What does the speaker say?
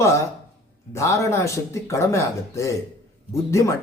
ಧಾರಣಾ ಶಕ್ತಿ ಕಡಿಮೆ ಆಗುತ್ತೆ, ಬುದ್ಧಿಮಟ್ಟ.